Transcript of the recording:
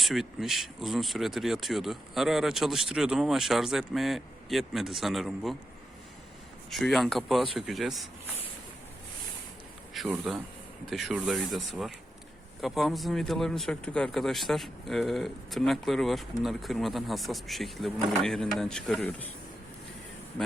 Bitmiş. Uzun süredir yatıyordu. Ara ara çalıştırıyordum ama şarj etmeye yetmedi sanırım bu. Şu yan kapağı sökeceğiz. Şurada. Bir de şurada vidası var. Kapağımızın vidalarını söktük arkadaşlar. Tırnakları var. Bunları kırmadan hassas bir şekilde bunu yerinden çıkarıyoruz.